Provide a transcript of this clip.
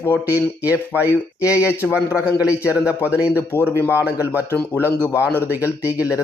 F-14, F-5, AH-1 ரகங்களைச் சேர்ந்த 15 போர் விமானங்கள் மற்றும் உலங்கு வானூர்திகள் தீயில்.